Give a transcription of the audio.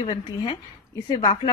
बनती है। इसे बाफला।